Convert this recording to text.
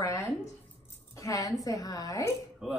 Friend, Ken, say hi. Hello.